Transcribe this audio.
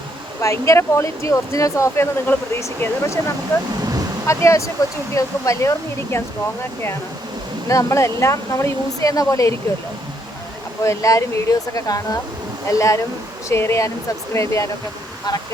ഭയങ്കര quality original സോഫയെന്ന് നിങ്ങൾ പ്രതീക്ഷിക്കരുത്. പക്ഷെ നമുക്ക് അത്യാവശ്യം കൊച്ചു കുട്ടികൾക്കും വലിയവർക്കും ഇരിക്കാം, സ്ട്രോങ് ഒക്കെയാണ്. പിന്നെ നമ്മളെല്ലാം നമ്മൾ യൂസ് ചെയ്യുന്ന പോലെ ഇരിക്കുമല്ലോ. അപ്പോൾ എല്ലാവരും വീഡിയോസൊക്കെ കാണുക, എല്ലാവരും ഷെയർ ചെയ്യാനും സബ്സ്ക്രൈബ് ചെയ്യാനും ഒക്കെ മറക്കരുത്.